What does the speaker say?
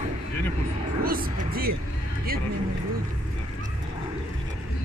Я не в курсе. Господи, бедные мы люди.